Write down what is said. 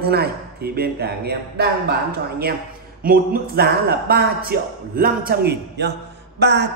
Thế này thì bên cả anh em đang bán cho anh em một mức giá là 3.500.000 nhá. 3.